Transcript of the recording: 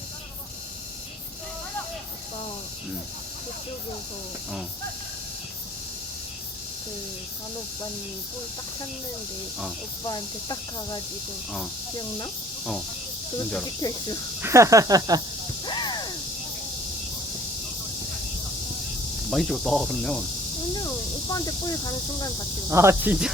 아까 응. 저쪽에서 어. 그 간호 오빠님이 볼 딱 찼는데 오빠한테 딱 가가지고 기억나? 어. 그것도 뭔지 알아. 찍혀있어. 많이 찍었다, 그러면. 완전 오빠한테 볼 가는 순간 다 찍었어. 아, 진짜.